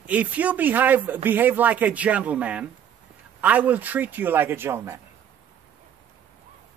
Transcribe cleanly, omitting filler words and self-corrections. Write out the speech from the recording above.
If you behave like a gentleman, I will treat you like a gentleman.